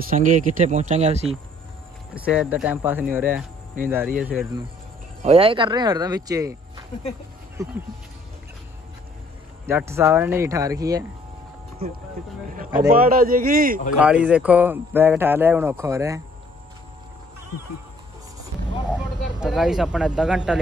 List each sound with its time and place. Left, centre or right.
0.1 s speech: right
2.1 s speech: centre
5.2 s speech: right
7.6 s speech: centre
9.7 s speech: centre
13.0 s a man's voice: right
13.9 s speech: centre
19.4 s speech: centre